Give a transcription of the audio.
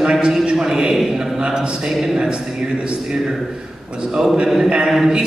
1928, and if I'm not mistaken, that's the year this theater was opened, and the piece